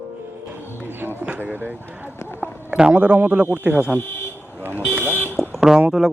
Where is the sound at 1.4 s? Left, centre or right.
Right.